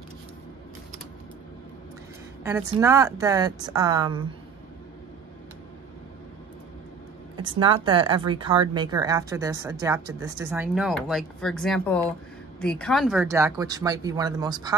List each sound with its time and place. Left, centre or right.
2.4 s speech: centre
7.4 s speech: centre